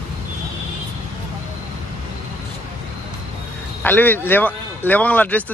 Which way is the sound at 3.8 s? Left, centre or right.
Centre.